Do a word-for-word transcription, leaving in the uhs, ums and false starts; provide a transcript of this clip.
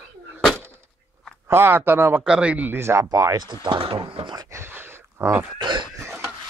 Haatana vaikka rillisä paistetaan tuommoinen.